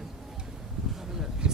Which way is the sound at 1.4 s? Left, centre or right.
Right.